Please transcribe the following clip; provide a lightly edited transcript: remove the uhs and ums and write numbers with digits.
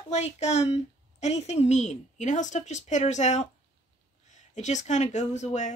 Like, anything mean. You know how stuff just pitters out? It just kind of goes away.